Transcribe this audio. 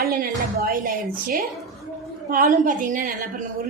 நல்லா பாயில் ஆயிடுச்சு. பாலும் பார்த்திங்கன்னா நல்லா பாருங்கள், ஒரு